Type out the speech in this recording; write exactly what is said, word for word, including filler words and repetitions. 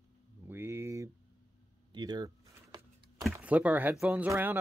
We either flip our headphones around.